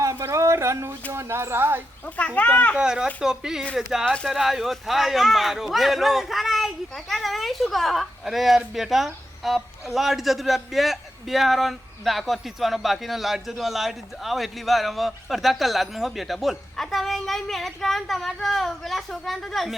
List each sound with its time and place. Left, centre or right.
0.0 s a sound: right
1.1 s speech: right
2.0 s a child's voice: centre
2.7 s speech: centre
4.0 s speech: centre
4.4 s speech: centre